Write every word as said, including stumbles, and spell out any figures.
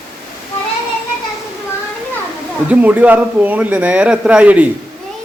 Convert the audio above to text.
ഇജ്ജ് മുടി വാർന്ന് പോണില്ലേ? നേരെ എത്ര ആയിടി?